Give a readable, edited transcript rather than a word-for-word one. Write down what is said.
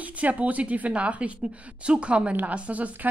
Sehr positive Nachrichten zukommen lassen. Also es kann